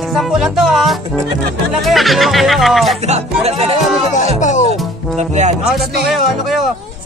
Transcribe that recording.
10 lang to ha. Ilan kayo? Dalawa kayo, oh. May babae pa, oh. Tatlo yan. Oh, tatlo kayo, ano kayo?